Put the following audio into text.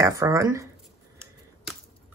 Efron.